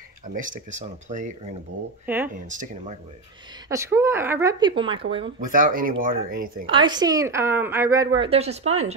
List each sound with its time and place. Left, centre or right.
0.3 s speech: right
2.0 s a woman's voice: centre
2.5 s speech: right
3.6 s a woman's voice: centre
5.4 s speech: right
6.6 s a woman's voice: centre